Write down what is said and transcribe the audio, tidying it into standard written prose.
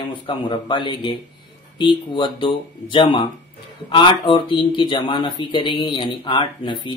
हम उसका मुरब्बा लेंगे, p कुव्वत 2 जमा 8 और 3 की जमा नफी करेंगे, यानी 8 नफी।